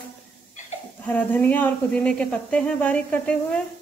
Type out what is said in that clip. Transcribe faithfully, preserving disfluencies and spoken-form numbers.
हरा धनिया और पुदीने के पत्ते हैं बारीक कटे हुए।